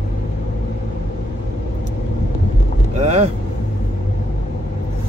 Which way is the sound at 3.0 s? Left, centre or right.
Right.